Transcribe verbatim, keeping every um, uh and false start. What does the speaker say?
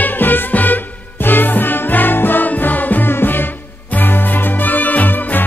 Cristo, esse branco novo meu.